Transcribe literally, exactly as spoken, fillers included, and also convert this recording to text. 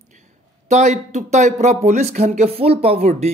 তাই তাই পৰা পুলিচ খানকে ফুল পাৱাৰ দি।